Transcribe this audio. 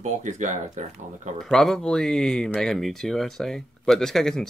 Bulkiest guy out there on the cover? Probably Mega Mewtwo, I'd say. But this guy gets in.